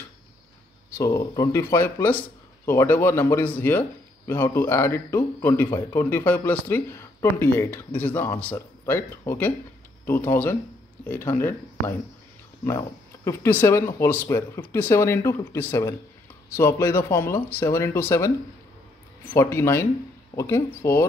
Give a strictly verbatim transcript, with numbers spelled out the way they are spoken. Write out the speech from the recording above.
So twenty-five plus, so whatever number is here, we have to add it to twenty-five. twenty-five plus three, twenty-eight. This is the answer, right? Okay, two thousand eight hundred nine. Now fifty-seven whole square, fifty-seven into fifty-seven. So apply the formula, seven into seven, forty-nine. Okay, four.